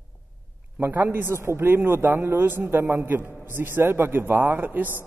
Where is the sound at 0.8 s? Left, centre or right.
Right.